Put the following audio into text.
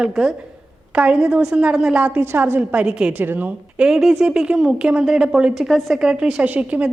കഴിഞ്ഞ ദിവസം നടന്ന ലാത്തി ചാർജിൽ പരിക്കേറ്റിരുന്നു. ADGPക്കും മുഖ്യമന്ത്രിയുടെ പൊളിറ്റിക്കൽ സെക്രട്ടറി ശശിക്കും.